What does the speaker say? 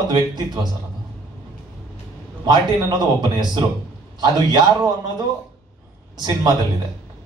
ಒಂದು ವ್ಯಕ್ತಿತ್ವ ಸರ್ ಅದು. ಮಾರ್ಟಿನ್ ಅನ್ನೋದು ಒಬ್ಬನ ಹೆಸರು, ಅದು ಯಾರು ಅನ್ನೋದು ಸಿನಿಮಾದಲ್ಲಿದೆ.